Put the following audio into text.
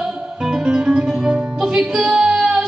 Tu ficaste.